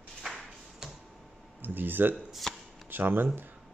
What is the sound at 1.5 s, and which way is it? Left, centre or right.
Speech, right.